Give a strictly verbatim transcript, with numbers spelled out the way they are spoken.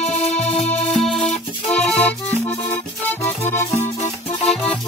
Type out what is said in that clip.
(no speech)